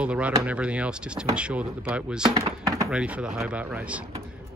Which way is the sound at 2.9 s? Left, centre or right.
Centre.